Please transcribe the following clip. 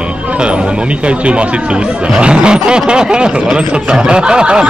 ただもう飲み会中も足つぶしてた。笑っちゃった。